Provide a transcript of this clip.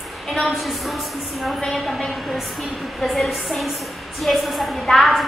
Em nome de Jesus, que o Senhor venha também com o teu Espírito trazer o senso de responsabilidade.